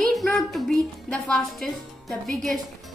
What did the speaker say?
Need not to be the fastest, the biggest,